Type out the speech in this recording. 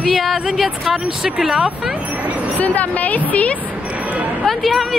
Wir sind jetzt gerade ein Stück gelaufen, sind am Macy's und die haben